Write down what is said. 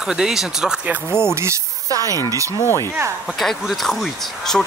We deze en toen dacht ik echt, wow, die is fijn, die is mooi. Ja. Maar kijk hoe dit groeit. Een soort